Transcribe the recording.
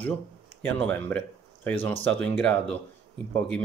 E a novembre. Cioè io sono stato in grado in pochi